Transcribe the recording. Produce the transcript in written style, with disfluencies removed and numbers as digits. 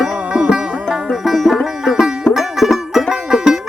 (no speech)